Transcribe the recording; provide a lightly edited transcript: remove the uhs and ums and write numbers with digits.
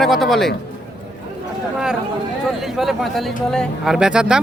কত বলে? তোমার 40 বলে, 45 বলে। আর বেচার দাম?